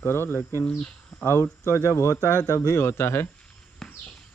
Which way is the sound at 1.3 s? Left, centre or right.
Left.